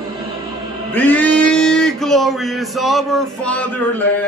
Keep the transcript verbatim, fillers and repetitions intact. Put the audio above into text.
Be glorious, our fatherland.